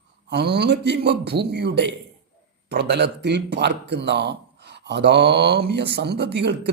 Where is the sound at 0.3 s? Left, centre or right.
Right.